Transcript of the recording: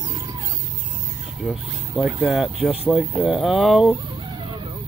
Just like that, just like that. Oh.